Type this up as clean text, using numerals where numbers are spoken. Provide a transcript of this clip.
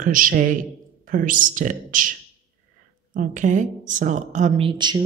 Crochet per stitch. Okay, so I'll meet you